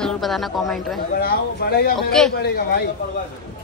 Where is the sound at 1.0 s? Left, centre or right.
Left.